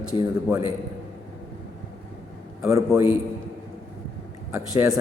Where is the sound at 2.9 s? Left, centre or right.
Centre.